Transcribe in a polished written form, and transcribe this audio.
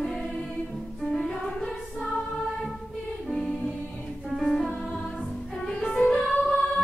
Came to yonder side, he lifted his glass and he listened.